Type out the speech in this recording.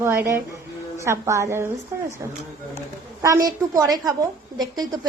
সব পাওয়া যাবে, বুঝতে পেরেছো? তা আমি একটু পরে খাবো, দেখতেই তো।